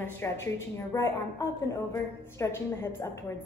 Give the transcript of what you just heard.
Stretch, reaching your right arm up and over, stretching the hips up towards